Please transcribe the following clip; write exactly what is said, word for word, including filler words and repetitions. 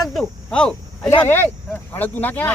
તું. હવ, અલ્યા એ હળગતું ના કહેવાય.